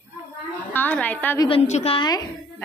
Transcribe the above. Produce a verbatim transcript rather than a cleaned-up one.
हाँ, रायता भी बन चुका है।